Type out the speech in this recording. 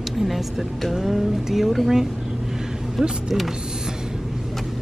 And that's the Dove deodorant. What's this?